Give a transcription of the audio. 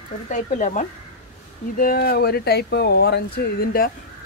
ഒരു type lemon, ഇത് ഒരു ടൈപ്പ് ഓറഞ്ച്. ഇതിന്റെ